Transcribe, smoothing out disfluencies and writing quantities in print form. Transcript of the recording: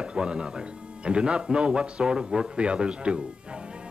One another and do not know what sort of work the others do.